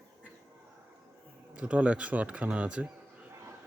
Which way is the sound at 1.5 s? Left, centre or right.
Centre.